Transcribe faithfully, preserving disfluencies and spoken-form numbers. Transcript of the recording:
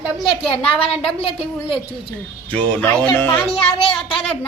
ડબલેથી, નાવાના ડબલેથી હું લેતું છું. જો નાવાના પાણી આવે અત્યારે.